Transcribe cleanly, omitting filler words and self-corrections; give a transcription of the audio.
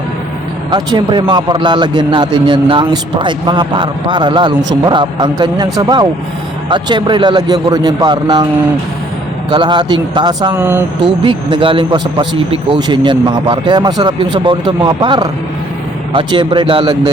At syempre mga par, lalagyan natin yan ng Sprite mga par para lalong sumarap ang kanyang sabaw. At syempre lalagyan ko rin yan par ng kalahating tasang tubig na galing pa sa Pacific Ocean yan mga par. Kaya masarap yung sabaw nito mga par. At syempre lalagyan